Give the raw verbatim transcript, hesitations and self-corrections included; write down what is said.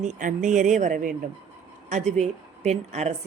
அன்னையரே வர வேண்டும். அதுவே பெண் அரசியல்.